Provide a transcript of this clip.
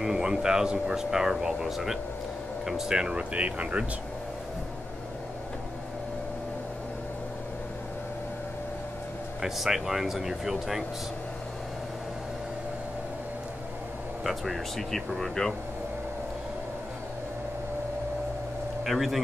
1,000 horsepower Volvos in it. Comes standard with the 800s. Nice sight lines on your fuel tanks. That's where your Seakeeper would go. Everything